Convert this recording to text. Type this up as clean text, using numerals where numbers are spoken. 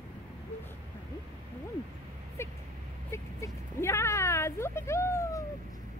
Zick, zick, zick. Ja, super gut.